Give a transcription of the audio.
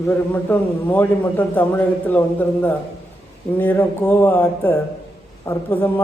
இவர் மட்டும், மோடி மட்டும் தமிழகத்தில் வந்திருந்தால் இந்நேரம் கோவா ஆற்றை அற்புதமாக.